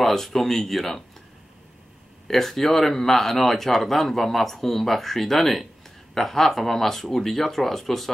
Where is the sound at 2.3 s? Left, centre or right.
Centre.